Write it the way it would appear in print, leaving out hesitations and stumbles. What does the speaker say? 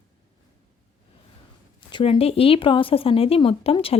చూడండి, ఈ ప్రాసెస్ అనేది మొత్తం.